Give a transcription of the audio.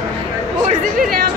Porzi biryani.